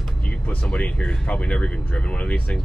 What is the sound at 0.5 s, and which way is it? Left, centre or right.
Speech, left.